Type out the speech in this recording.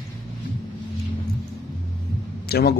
Siya.